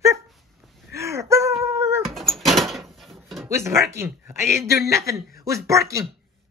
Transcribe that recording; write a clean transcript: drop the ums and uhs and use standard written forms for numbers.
Who's barking? I didn't do nothing. Who's barking?